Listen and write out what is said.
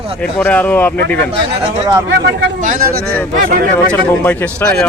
এরপরে আরো আপনি দিবেন। তারপরে আরো দেবো। দর্শক দেখতে পাচ্ছেন বোম্বাই খেসরা। এই।